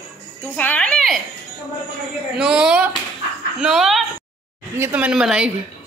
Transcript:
तूफान है। No no, ये तो मैंने बनाई थी।